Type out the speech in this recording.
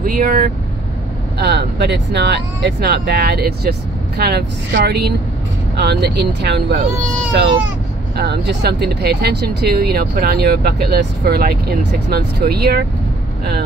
Rear, but it's not bad. It's just kind of starting on the in-town roads. So just something to pay attention to, you know, put on your bucket list for like in 6 months to a year.